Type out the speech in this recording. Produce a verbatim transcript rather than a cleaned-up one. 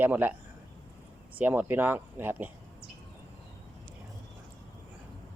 ยหมดแล้ว เสียหมดพี่น้องนะครับนี่